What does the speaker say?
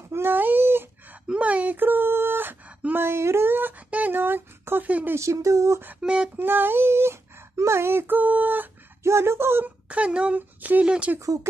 ไหน ไม่กลัว ไม่เหลือแน่นอนขอเพียงได้ชิมดูเม็ดไหน ไม่กลัวยอดลูกอมขนมสีเหลืองที่คู่